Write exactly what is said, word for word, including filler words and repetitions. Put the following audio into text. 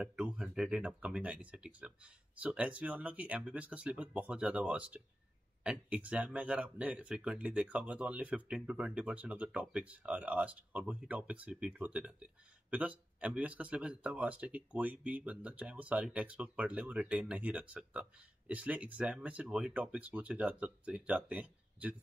Two hundred in upcoming I N I C E T exam. So as we all know कि M B B S का syllabus बहुत ज़्यादा vast है and exam में अगर आपने फ्रिक्वेंटली देखा होगा तो only fifteen to twenty percent of the topics are asked और वही टॉपिक्स रिपीट होते रहते हैं, because M B B S का सिलेबस इतना वास्ट है कि कोई भी बंदा चाहे वो सारी टेक्स्ट बुक पढ़ ले, वो रिटेन नहीं रख सकता। इसलिए एग्जाम में सिर्फ वही टॉपिक्स पूछे जा सकते जाते हैं जिन।